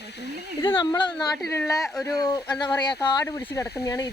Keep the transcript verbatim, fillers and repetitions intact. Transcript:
ഇത് നമ്മളെ നാട്ടിലുള്ള ഒരു എന്താ പറയുക, കാട് പിടിച്ച് കിടക്കുന്നതാണ്.